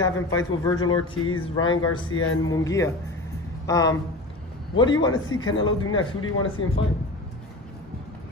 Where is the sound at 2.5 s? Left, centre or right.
Centre.